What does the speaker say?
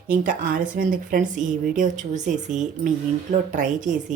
ఇంకా ఆలస్యం ఎందుకు ఫ్రెండ్స్, ఈ వీడియో చూసేసి మీ ఇంట్లో ట్రై చేసి.